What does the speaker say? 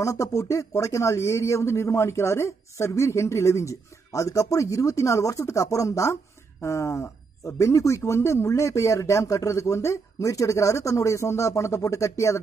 பணத்தை போட்டு கொடைக்கானல் ஏரியை வந்து நிர்மாணிக்கிறாரு சர்வீர் ஹென்றி லெவிஞ்ச். அதுக்கப்புறம் 24 வருஷத்துக்கு அப்புறம் தான் பென்னி குயிக் வந்து முல்லை பெரியாறு டேம் கட்டுறதுக்கு வந்து முயற்சி எடுக்கிறாரு. தன்னுடைய சொந்த பணத்தை போட்டு கட்டி அதை.